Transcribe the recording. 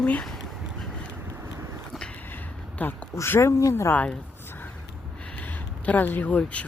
Так, уже мне нравится. Тарас Григорьевич.